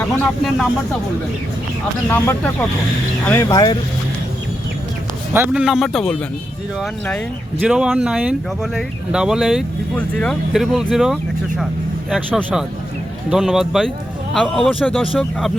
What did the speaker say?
এখন আপনার নাম্বারটা বলবেন, আপনার নাম্বারটা কত? আমি ভাইয়ের, ভাই আপনার নাম্বারটা বলবেন। 019 019 88 88 000 000 107। 107। ধন্যবাদ ভাই। আর অবশ্যই দর্শক।